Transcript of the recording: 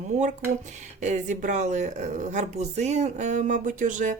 Моркву, зібрали гарбузи, мабуть, уже.